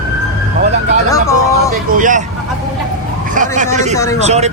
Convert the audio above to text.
Mawalang galang na po, ate kuya. Sorry, sorry, sorry. Sorry.